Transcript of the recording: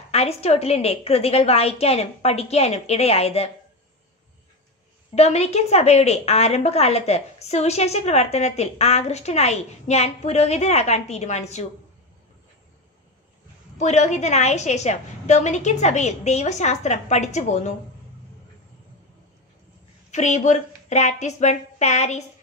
അരിസ്റ്റോട്ടിലിന്റെ കൃതികൾ വായിക്കാനും പഠിക്കാനും ഇടയായത്. ഡൊമിനിക്കൻ സഭയുടെ ആരംഭകാലത്ത് സുവിശേഷ പ്രവർത്തനത്തിൽ ആകൃഷ്ടനായി ഞാൻ പുരോഹിതനാകാൻ തീരുമാനിച്ചു. പുരോഹിതനായ ശേഷം ഡൊമിനിക്കൻ സഭയിൽ ദൈവശാസ്ത്രം പഠിച്ചു പോന്നു. ഫ്രീബുർഗ്, റാറ്റിസ്ബൺ, പാരീസ്.